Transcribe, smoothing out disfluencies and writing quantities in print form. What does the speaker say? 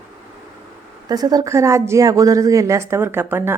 तसं तर खरं आजी अगोदरच गेल्या असत्या बरं का, पण.